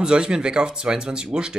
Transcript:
Soll ich mir einen Wecker auf 22 Uhr stellen?